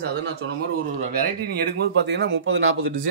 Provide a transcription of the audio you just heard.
அதை நான் சொன்ன மாதிரி ஒரு வெரைட்டி நீங்கள் எடுக்கும்போது பார்த்தீங்கன்னா 30-40 டிசைன்.